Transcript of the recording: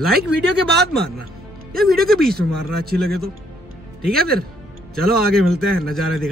Like video के बाद मारना या वीडियो के बीच में मारना अच्छी लगे तो ठीक है। फिर चलो आगे मिलते हैं, नजारे दिखा।